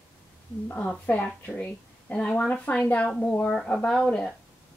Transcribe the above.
factory, and I want to find out more about it.